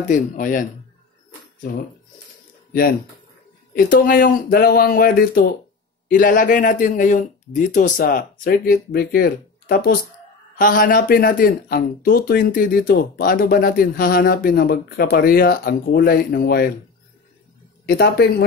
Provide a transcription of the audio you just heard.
Natin. O, yan. So, yan. Ito ngayong dalawang wire dito, ilalagay natin ngayon dito sa circuit breaker. Tapos, hahanapin natin ang 220 dito. Paano ba natin hahanapin na magkapareha ang kulay ng wire? Itaping mo.